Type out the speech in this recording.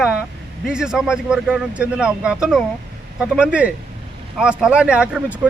BC సామాజిక వర్గానికి చెందిన ఒక అతను కొంతమంది ఆ స్థలాన్ని ఆక్రమించుకొని.